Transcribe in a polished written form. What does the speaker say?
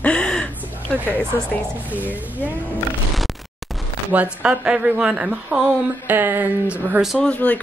Okay, so Stacy's here. Yay! What's up, everyone? I'm home and rehearsal was really